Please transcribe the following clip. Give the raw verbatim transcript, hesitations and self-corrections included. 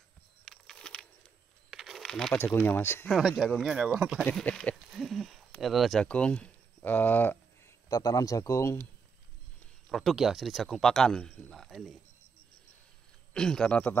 Kenapa jagungnya, Mas? Jagungnya enggak apa-apa. Ini adalah jagung. Uh, kita tanam jagung produk ya, jenis jagung pakan. Nah, ini karena tetap.